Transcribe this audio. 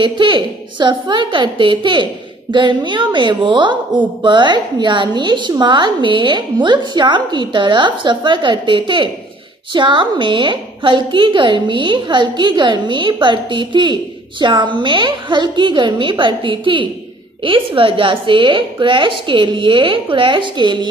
थे, सफ़र करते थे। गर्मियों में वो ऊपर यानी शुमाल में मुल्क शाम की तरफ सफ़र करते थे। शाम में हल्की गर्मी पड़ती थी। शाम में हल्की गर्मी पड़ती थी। इस वजह से कुरैश के लिए।